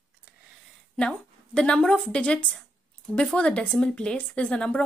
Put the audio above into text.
Now, the number of digits before the decimal place is the number